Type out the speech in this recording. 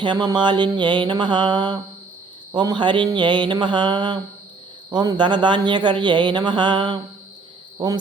హేమమాలిన్యై నమః. ఓం హరిణ్యై నమః. ఓం ధనధాన్యకర్యై నమః. ఓం.